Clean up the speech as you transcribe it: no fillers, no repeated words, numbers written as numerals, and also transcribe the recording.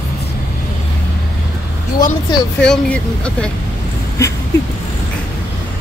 You want me to film you? Okay.